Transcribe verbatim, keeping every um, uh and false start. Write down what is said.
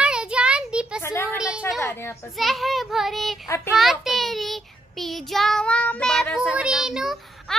जान दी पसूड़ी नु जहर भरे हाँ तेरी पी जावां मैं पूरी नु।